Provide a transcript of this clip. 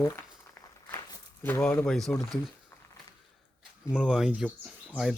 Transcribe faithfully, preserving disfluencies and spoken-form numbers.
ഒരുപാട് പൈസ കൊടുത്ത് നമ്മൾ വാങ്ങിക്കും. ആയിരത്തി.